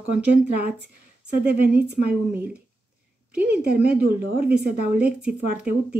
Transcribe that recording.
Concentrați, să deveniți mai umili. Prin intermediul lor vi se dau lecții foarte utile.